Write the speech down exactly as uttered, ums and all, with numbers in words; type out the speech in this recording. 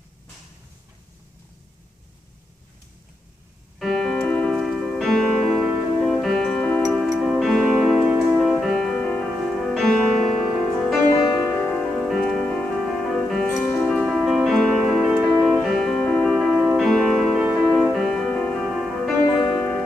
(no speech)